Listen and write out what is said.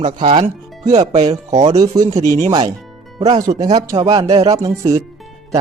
หลักฐานเพื่อไปขอรื้อฟื้นคดีนี้ใหม่ ล่าสุดนะครับชาวบ้านได้รับหนังสือ